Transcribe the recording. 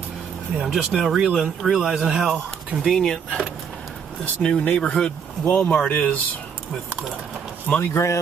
Yeah, I'm just now realizing how convenient this new neighborhood Walmart is with the MoneyGram.